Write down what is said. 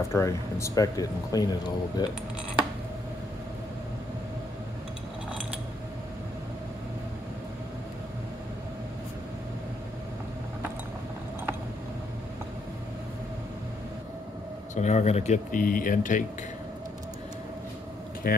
After I inspect it and clean it a little bit. So now I'm going to get the intake